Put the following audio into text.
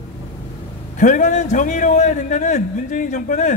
결과는 정의로워야 된다는 문재인 정권은.